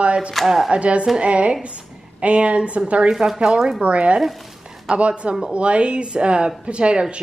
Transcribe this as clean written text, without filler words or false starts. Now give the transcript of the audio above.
A dozen eggs and some 35 calorie bread. I bought some Lay's potato chips.